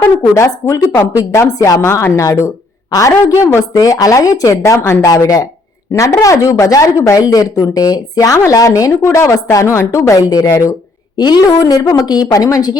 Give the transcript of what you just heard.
పాపను కూడా స్కూల్కి పంపిద్దాం శ్యామ అన్నాడు. ఆరోగ్యం వస్తే అలాగే చేద్దాం అందావిడ. నటరాజు బజారుకి బయలుదేరుతుంటే శ్యామల నేను కూడా వస్తాను అంటూ బయలుదేరారు. ఇల్లు నిరుపమకి పని మనిషికి.